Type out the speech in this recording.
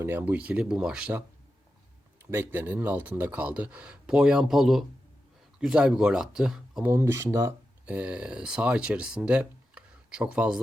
Oynayan bu ikili bu maçta beklenenin altında kaldı. Pohjanpalo güzel bir gol attı ama onun dışında saha içerisinde çok fazla